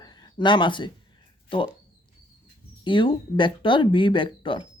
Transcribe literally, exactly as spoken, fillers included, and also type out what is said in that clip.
নাম আছে। তো you vector V vector.